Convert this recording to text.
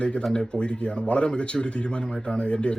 തന്നെ പോയിരിക്കുകയാണ്. വളരെ മികച്ച ഒരു തീരുമാനമായിട്ടാണ് എന്റെ ഒരു